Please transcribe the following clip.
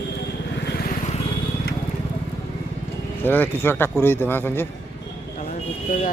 সেটা কিছু একটা করে দিতে হবে। হ্যাঁ সঞ্জীব। কালার করতে হবে।